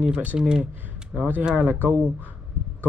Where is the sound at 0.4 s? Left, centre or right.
Right.